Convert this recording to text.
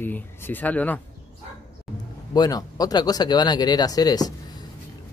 Si sale o no. Bueno, otra cosa que van a querer hacer es